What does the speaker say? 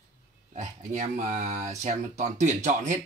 Đây, anh em xem toàn tuyển chọn hết.